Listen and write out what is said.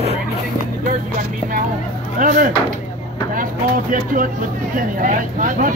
Anything in the dirt, you got to meet him at home. Evan, pass ball, get to it, look for Kenny, all right?